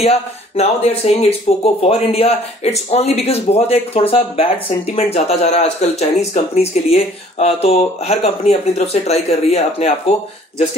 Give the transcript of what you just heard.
Now they are saying it's Poco for India. It's only because बहुत एक थोड़ा सा बैड सेंटीमेंट जाता जा रहा है आजकल चाइनीज कंपनीज के लिए, तो हर कंपनी अपनी तरफ से ट्राई कर रही है अपने आप को।